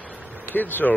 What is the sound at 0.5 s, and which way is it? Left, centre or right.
Speech, left.